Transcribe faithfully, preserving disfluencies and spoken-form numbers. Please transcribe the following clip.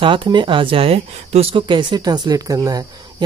साथ में आ जाए तो उसको कैसे ट्रांसलेट करना है।